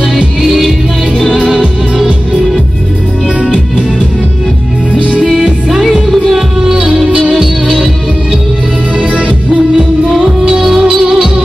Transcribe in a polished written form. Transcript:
Vesti saia rodada, o meu amor.